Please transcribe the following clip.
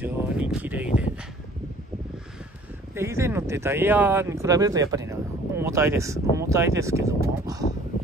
非常に綺麗で、以前乗ってたエアーに比べるとやっぱりね、重たいです。重たいですけども。